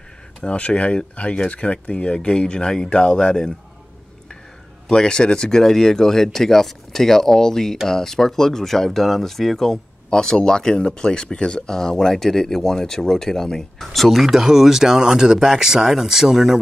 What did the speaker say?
And I'll show you how you guys connect the gauge and how you dial that in. But like I said, it's a good idea to go ahead and take out all the spark plugs, which I've done on this vehicle. Also lock it into place because when I did it, it wanted to rotate on me. So lead the hose down onto the back side on cylinder number